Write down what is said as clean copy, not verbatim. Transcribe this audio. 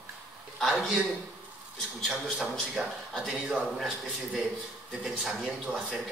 ¿Alguien, escuchando esta música, ha tenido alguna especie de pensamiento acerca